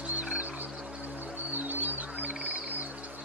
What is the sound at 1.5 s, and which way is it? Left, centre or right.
Music, right.